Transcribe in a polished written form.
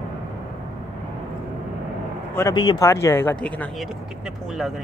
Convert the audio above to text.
और अभी ये भर जाएगा, देखना। ये देखो कितने फूल लग रहे हैं।